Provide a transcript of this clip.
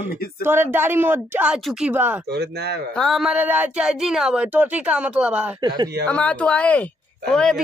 तोरे दाढ़ी मोछ आ चुकी बा। तोरे ना आया। हाँ, हमारे राय चाहे जी ना आवे, तोर का मतलब है? हमारा तो आए ओए।